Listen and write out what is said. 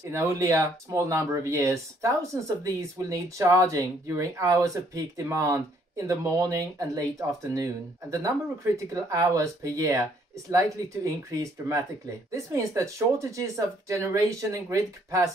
in only a small number of years. Thousands of these will need charging during hours of peak demand in the morning and late afternoon, and the number of critical hours per year is likely to increase dramatically. This means that shortages of generation and grid capacity